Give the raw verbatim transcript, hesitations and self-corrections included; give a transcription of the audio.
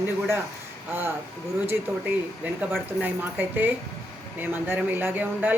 అన్నీ కూడా ఆ గురూజీ తోటి వెనుకబడుతున్నాయి మాకైతే. మేమందరం ఇలాగే ఉండాలి.